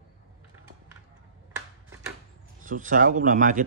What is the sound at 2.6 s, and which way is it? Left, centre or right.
Speech, right.